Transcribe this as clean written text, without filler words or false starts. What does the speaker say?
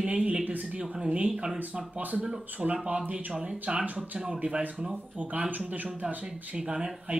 নেই, ইলেকট্রিসিটি ওখানে নেই, কারণ it's not possible, solar power দিয়ে চলে, চার্জ হচ্ছে না ওর ডিভাইসগুলো। ও গান শুনতে শুনতে আসে, সেই গানের।